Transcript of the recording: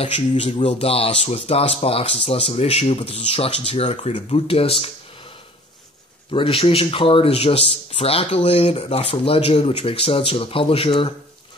Actually using real DOS. With DOSBox, it's less of an issue, but there's instructions here how to create a boot disk. The registration card is just for Accolade, not for Legend, which makes sense, or the publisher.